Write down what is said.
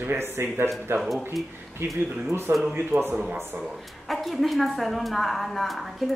جميع السيدات اللي بتابعوكي كيف بيقدروا يوصلوا ويتواصلوا مع الصالون؟ أكيد نحن صالوننا عنا على كل.